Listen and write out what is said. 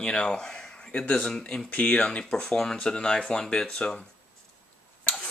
You know, it doesn't impede on the performance of the knife one bit. So.